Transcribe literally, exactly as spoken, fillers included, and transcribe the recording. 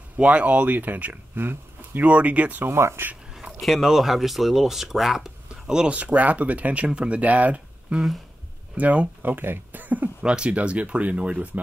Why all the attention? Hmm? You already get so much. Can't Mello have just a little scrap? A little scrap of attention from the dad? Hmm? No? Okay. Roxy does get pretty annoyed with Mello.